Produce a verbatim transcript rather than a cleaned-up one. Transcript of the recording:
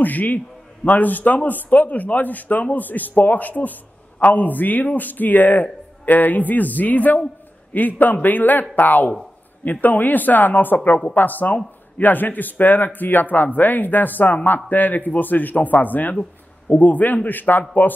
Fugir. Nós estamos, todos nós estamos expostos a um vírus que é, é invisível e também letal. Então isso é a nossa preocupação e a gente espera que através dessa matéria que vocês estão fazendo, o governo do estado possa